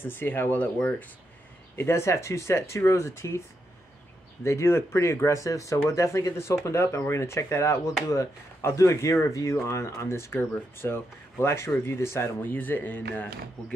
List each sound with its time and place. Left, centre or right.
0.0 s speech: left
1.8 s speech: left